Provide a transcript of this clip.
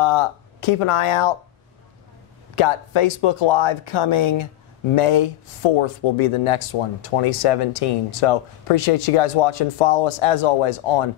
Keep an eye out. Got Facebook Live coming. May 4th will be the next one, 2017. So appreciate you guys watching. Follow us, as always, on